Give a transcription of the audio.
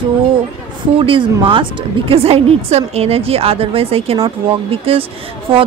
So food is must because I need some energy, otherwise I cannot walk, because for